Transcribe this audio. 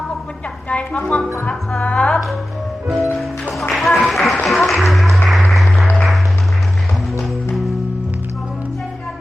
ขอบคุณจากใจครับมัมฟ้าครับ ขอบคุณมากๆครับ ขอบคุณเช่นกัน